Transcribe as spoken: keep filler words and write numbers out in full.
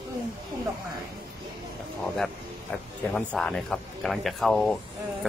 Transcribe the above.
พุ่มดอกไม้ ขอแบบเทียนพรรษาหน่อยครับกำลังจะเข้า เออ